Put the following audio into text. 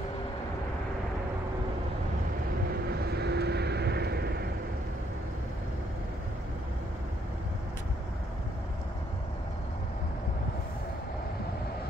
(no speech)